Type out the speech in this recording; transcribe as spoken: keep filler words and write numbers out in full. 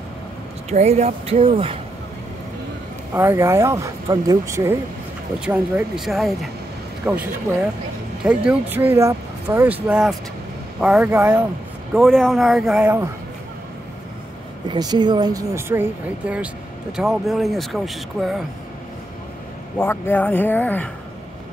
Straight up to Argyle from Duke Street, which runs right beside Scotia Square. Take Duke Street up, first left, Argyle, go down Argyle. You can see the length of the street. Right there's the tall building of Scotia Square. Walk down here.